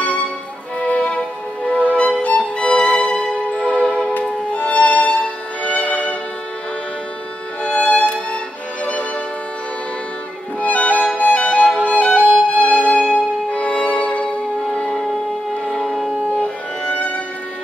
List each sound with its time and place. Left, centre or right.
0.7 s music: left
4.6 s music: left
7.6 s music: left
10.6 s music: left
13.5 s violin: left
14.6 s music: centre
15.6 s shofar: centre
16.3 s music: left